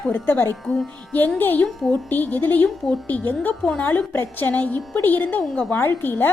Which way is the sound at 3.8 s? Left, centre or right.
Left.